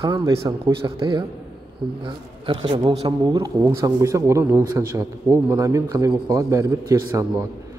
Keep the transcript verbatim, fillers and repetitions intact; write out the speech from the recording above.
Қандай сан қойсақ та, иә, әрқашан оң сан болу керек қой. Оң сан қойсақ, одан оң сан шығады. Ол мынамен қандай болып қалады? Бәрібір теріс сан болады.